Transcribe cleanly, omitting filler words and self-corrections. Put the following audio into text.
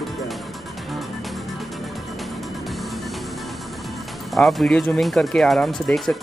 आप video zooming करके आराम से देख सकते।